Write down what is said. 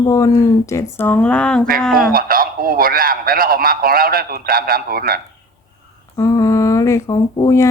บน 72ล่าง เลข ค่ะ ปูก็สองคู่บนล่าง แต่เราก็มาของเราได้0330น่ะ อ๋อเลขของปู่ใหญ่